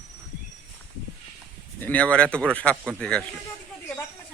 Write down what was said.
এনে আবার এত বড় সাপ কোন থেকে আসলো?